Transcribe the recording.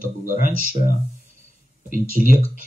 Это было раньше. Интеллект.